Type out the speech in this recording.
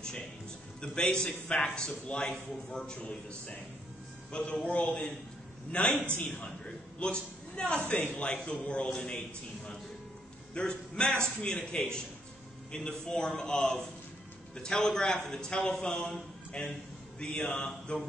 Changed. The basic facts of life were virtually the same. But the world in 1900 looks nothing like the world in 1800. There's mass communications in the form of the telegraph and the telephone and the